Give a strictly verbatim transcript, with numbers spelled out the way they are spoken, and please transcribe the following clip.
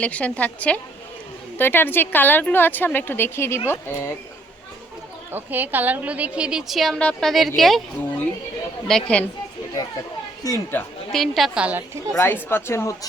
Collection থাকছে। তো এটার যে কালারগুলো আছে আমরা একটু দেখিয়ে দিব। এক। ওকে, কালারগুলো দেখিয়ে দিচ্ছি আমরা আপনাদেরকে। দুই। দেখেন, এটা একটা, তিনটা। তিনটা কালার, ঠিক আছে। প্রাইস পাচ্ছেন হচ্ছে।